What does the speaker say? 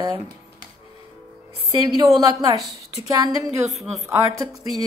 Sevgili oğlaklar, tükendim diyorsunuz. Artık.